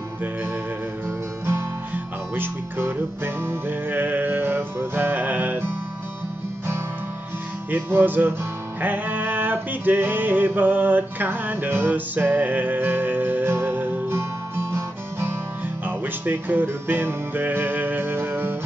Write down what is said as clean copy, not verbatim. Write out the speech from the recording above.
There. I wish we could have been there for that. It was a happy day, but kinda sad. I wish they could have been there.